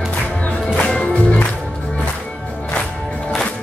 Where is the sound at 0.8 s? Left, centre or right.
Left.